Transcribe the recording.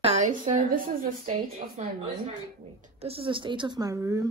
Guys, so this is the state of my room. Wait, this is the state of my room.